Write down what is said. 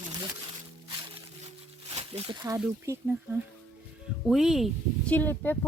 เดี๋ยวจะพาดูพริกนะคะ อุ้ย chili pepper.